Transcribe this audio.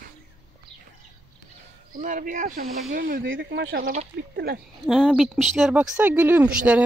Bunları bir akşamına gömüldüydük maşallah bak bittiler. Ha, bitmişler baksana gülüymüşler.